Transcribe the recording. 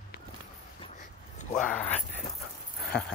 Wah.